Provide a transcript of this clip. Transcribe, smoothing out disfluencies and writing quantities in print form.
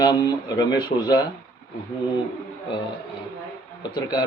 નામ રમેશ ઓઝા, હું પત્રકાર.